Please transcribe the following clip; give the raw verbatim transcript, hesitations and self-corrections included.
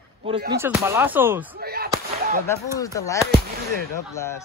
Puros pinches balazos. Well, that fool was the lighter. He did it up last.